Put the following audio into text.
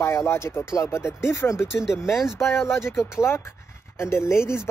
Biological clock. But the difference between the men's biological clock and the ladies'